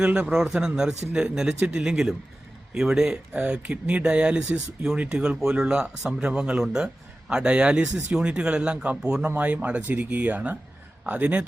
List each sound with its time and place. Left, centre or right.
0.0 s speech: centre